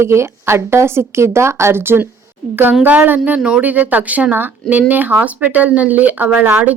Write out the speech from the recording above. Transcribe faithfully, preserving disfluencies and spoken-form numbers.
ಅಡ್ಡ ಸಿಕ್ಕಿದ್ದ ಅರ್ಜುನ್. ಗಂಗಾಳನ್ನು ನೋಡಿದ ತಕ್ಷಣ ನಿನ್ನೆ ಹಾಸ್ಪಿಟಲ್ನಲ್ಲಿ ಅವಳಾಡಿದ.